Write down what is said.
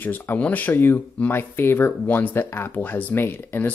I want to show you my favorite ones that Apple has made. And this